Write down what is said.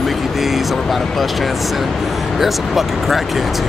Mickey D's over by the bus transit center. There's some fucking crackheads here.